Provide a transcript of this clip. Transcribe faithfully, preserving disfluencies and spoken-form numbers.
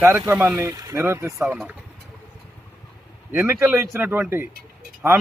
కార్యక్రమాన్ని నిర్వర్తిస్తా ఉన్నాం. ఎన్నికల్లో ఇచ్చినటువంటి.